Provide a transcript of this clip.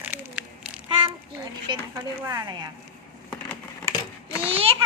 ห้ามกิน อันนี้เป็นเขาเรียกว่าอะไรอ่ะ นี่